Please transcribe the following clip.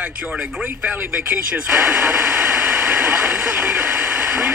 Backyard, a great family vacation spot.